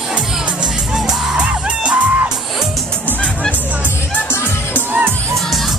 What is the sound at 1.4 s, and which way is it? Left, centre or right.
Music, right.